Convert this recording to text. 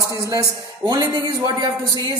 Is less. Only thing is what you have to see is